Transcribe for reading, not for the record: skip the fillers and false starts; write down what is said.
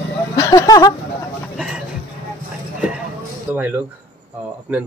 तो भाई लोग अपने।